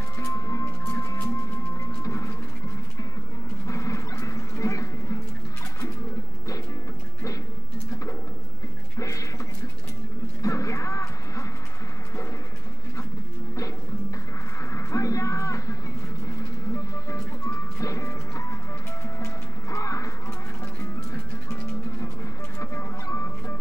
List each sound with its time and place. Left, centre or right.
0.2 s music: left
3.6 s dog: left
8.9 s music: left
10.4 s a sound: left
14.7 s a sound: left
16.3 s music: left
22.6 s music: left